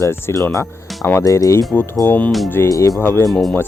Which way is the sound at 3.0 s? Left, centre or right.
Left.